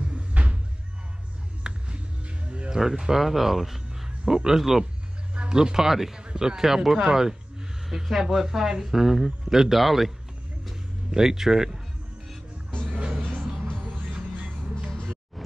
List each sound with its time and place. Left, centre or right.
0.3 s a sound: right
1.6 s music: right
2.7 s speech: centre
5.3 s a man's voice: right